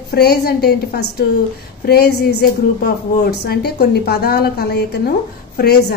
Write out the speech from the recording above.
Phrase అంటే ఏంటి? First phrase is a group of words, అంటే కొన్ని పదాల కలయికను ఫ్రేజ్.